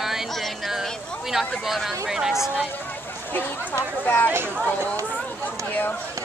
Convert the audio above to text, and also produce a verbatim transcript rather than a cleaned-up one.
And uh, we knocked the ball around very nice tonight. Can you talk about your goals, each of you?